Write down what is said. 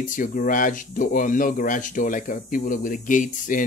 Your garage door, no garage door, like people with the gates. And